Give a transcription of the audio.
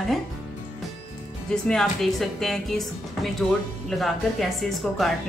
है, जिसमें आप देख सकते हैं कि इसमें जोड़ लगाकर कैसे इसको काटना।